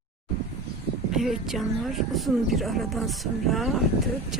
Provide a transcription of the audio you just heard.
Evet canlar, uzun bir aradan sonra artık.